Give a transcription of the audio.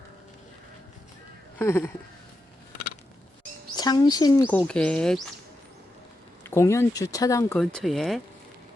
창신고개 공연 주차장 근처에.